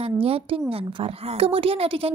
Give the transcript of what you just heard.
Dengan Farhan. Kemudian adegan